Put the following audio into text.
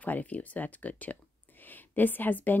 Quite a few, so that's good too. This has been